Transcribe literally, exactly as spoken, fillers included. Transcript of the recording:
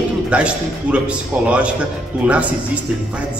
Da estrutura psicológica do narcisista, ele vai